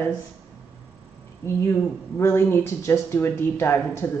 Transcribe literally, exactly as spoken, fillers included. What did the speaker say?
You really need to just do a deep dive into the